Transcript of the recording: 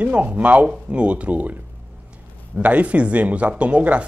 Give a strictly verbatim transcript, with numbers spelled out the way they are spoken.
E normal no outro olho. Daí fizemos a tomografia.